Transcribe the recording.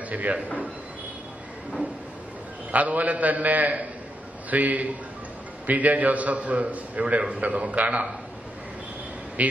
ശരിയാണ്. അതുപോലെ തന്നെ ശ്രീ PJ Joseph ഇവിടെ ഉണ്ട്, നമുക്ക് കാണാം. ഈ